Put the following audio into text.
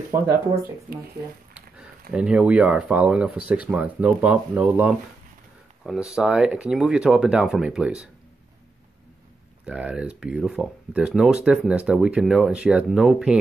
6 months afterwards? 6 months, yeah. And here we are, following up for 6 months. No bump, no lump on the side. And can you move your toe up and down for me, please? That is beautiful. There's no stiffness that we can note, and she has no pain.